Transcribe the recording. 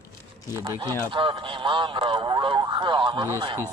ये देख लें आप, ये इसकी।